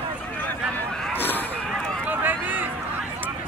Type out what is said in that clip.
Go, baby!